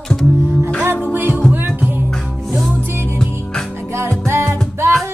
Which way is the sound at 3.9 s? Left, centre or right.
Right.